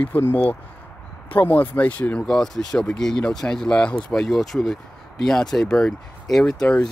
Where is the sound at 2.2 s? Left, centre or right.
Centre.